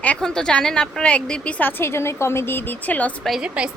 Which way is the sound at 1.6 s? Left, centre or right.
Left.